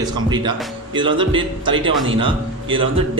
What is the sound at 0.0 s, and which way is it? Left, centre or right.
A man's voice, centre.